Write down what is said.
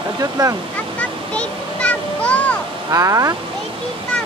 Kadyot lang. Apa baby pa ko. Ha? Baby pa.